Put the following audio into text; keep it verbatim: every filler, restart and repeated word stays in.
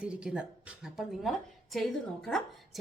ഇരിക്കുന്നത്. അപ്പം നിങ്ങൾ ചെയ്ത് നോക്കണം.